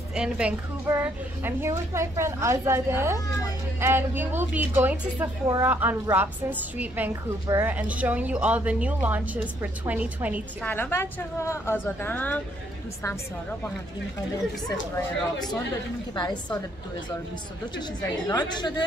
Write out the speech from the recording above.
In Vancouver. I'm here with my friend Azadeh, and we will be going to Sephora on Robson Street, Vancouver, and showing you all the new launches for 2022. سلام بچه ها، آزادم، دوستم سارا، با هم دیگه می‌خوایم بریم تو سفورای رابسون ببینیم که برای سال 2022 چه چیزایی launch شده.